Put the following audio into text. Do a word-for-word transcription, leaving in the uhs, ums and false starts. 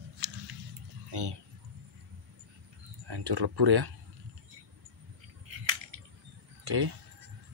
Nih, hancur lebur ya. Oke.